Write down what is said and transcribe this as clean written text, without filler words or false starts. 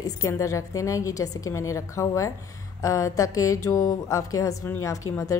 इसके अंदर रख देना है, ये जैसे कि मैंने रखा हुआ है, ताकि जो आपके हस्बैंड या आपकी मदर।